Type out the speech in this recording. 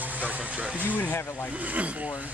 Back on track. You wouldn't have it like 4.